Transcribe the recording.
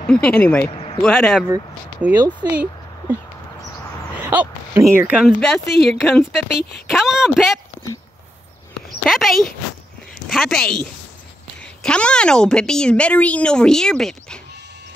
Anyway, whatever. We'll see. Oh, here comes Bessie. Here comes Pippi. Come on, Pip. Peppy. Peppy. Come on, old Pippi. It's better eating over here, Pip.